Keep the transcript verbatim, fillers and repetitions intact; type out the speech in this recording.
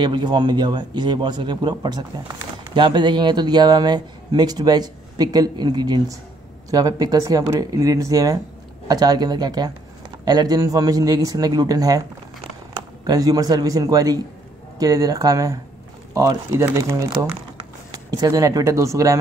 Table के form में दिया हुआ है, इसे पॉज करके पूरा पढ़ सकते हैं। यहाँ पे देखेंगे तो दिया हुआ है हमें mixed veg pickle ingredients. तो यहाँ पे पिकल्स के यहाँ पूरे इंग्रीडियंट्स दिए हुए हैं, अचार के अंदर क्या क्या है। एलर्जन इन्फॉर्मेशन दी है कि इसके अंदर ग्लूटेन है। Consumer service inquiry के लिए दे रखा है हमें। और इधर देखेंगे तो इसका जो नेट वेट है दो सौ ग्राम है।